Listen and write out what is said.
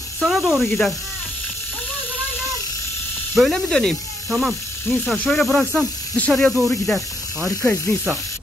Sana doğru gider. Böyle mi döneyim? Tamam. Nisa şöyle bıraksam dışarıya doğru gider. Harikayız Nisa.